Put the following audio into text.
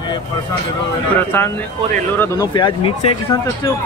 प्रशांत और एलोरा दोनों प्याज मिक्स है किसान चाचे।